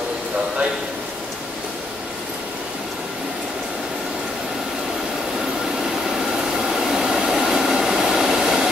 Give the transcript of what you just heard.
ください。